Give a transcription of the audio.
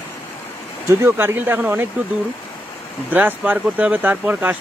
যদিও কার্গিলটা এখন অনেকটু দূর, দ্রাস পার করতে হবে, তারপর।